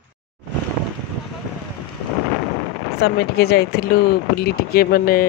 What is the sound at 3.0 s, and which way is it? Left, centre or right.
Speech, left.